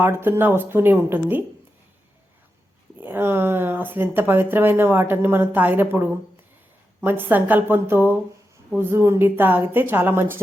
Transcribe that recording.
వాడుతున్నా వస్తూనే ఉంటుంది. అసలు ఎంత పవిత్రమైన వాటర్ని మనం తాగినప్పుడు మంచి సంకల్పంతో వుజూ ఉండి తాగితే చాలా మంచి.